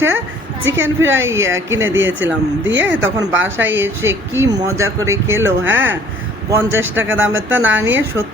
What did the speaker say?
Chicken fry কিনে দিয়েছিলাম, দিয়ে তখন বাসায় এসে কি মজা করে খেলো। হ্যাঁ, 50 টাকা দামের তা না নিয়ে।